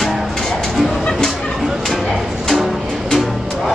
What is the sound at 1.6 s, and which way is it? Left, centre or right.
Music, centre.